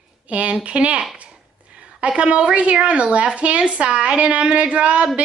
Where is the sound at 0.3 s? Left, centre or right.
Right.